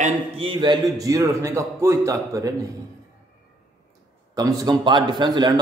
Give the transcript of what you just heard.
N की value zero रखने का कोई तात्पर्य नहीं है। कम से कम path difference lambda.